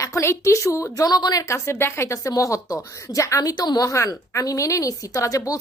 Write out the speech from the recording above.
এখন এই টিস্যু জনগণের কাছে দেখাইতেছে মহত্ব, যে আমি তো মহান, আমি মেনে নিছি, তোরা যে।